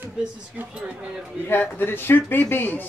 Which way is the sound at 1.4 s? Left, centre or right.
Left.